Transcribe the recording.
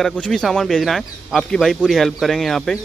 कुछ भी सामान भेजना है आपकी भाई पूरी हेल्प करेंगे यहाँ पे।